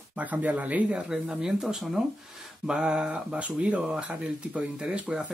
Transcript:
¿Va a cambiar la ley de arrendamientos o no? ¿Va a subir o va a bajar el tipo de interés? ¿Puede hacer